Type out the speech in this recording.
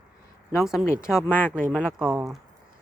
น้องสำเร็จชอบมากเลยมะละกอ